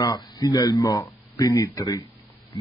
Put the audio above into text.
Finalement pénétré.